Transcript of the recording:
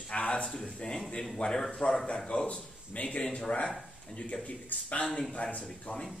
Adds to the thing, then whatever product that goes, make it interact, and you can keep expanding patterns of becoming.